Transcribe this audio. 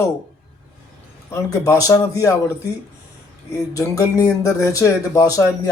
કારણ કે ભાષા નથી આવડતી, એ જંગલની અંદર રહે છે એટલે ભાષા એમની.